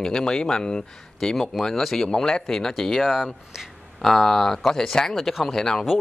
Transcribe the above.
Những cái mí mà chỉ một mà nó sử dụng bóng led thì nó chỉ có thể sáng thôi chứ không thể nào vuốt.